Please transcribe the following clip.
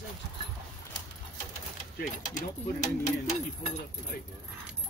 Jacob, you don't put it in the end. You pull it up the paper.